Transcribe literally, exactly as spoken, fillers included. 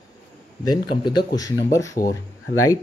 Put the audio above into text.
Then come to the question number four. Write.